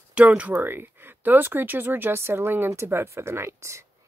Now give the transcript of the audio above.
Don't worry. Those creatures were just settling into bed for the night.